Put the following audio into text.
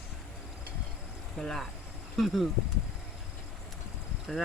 ตลาด